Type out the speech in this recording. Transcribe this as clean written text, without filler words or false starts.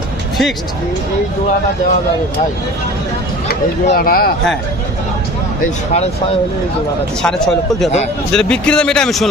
Fixed. এই জোড়াটা দেওয়া যাবে ভাই, এই জোড়াটা। হ্যাঁ। এই 6.5 হলে এই জোড়াটা। 6.5 লক্ষ দিয়ে দাও। যেটা বিক্রি দাম এটা আমি শুনলাম।